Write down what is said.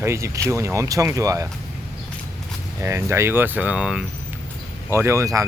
저희 집 기운이 엄청 좋아요. 예, 이제 이것은 어려운 사람.